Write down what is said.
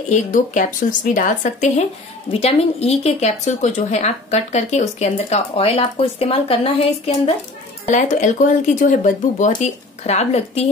1-2 capsules भी डाल सकते हैं। विटामिन ई के कैप्सूल को जो है आप कट करके उसके अंदर का ऑयल आपको इस्तेमाल करना है। इसके अंदर है तो अल्कोहल की जो है बदबू बहुत ही खराब लगती है।